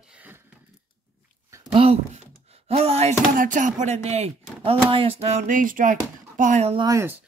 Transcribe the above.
Oh, Elias from the top of the knee. Elias now, knee strike by Elias.